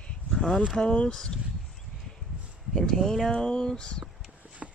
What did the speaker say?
Compost, containers.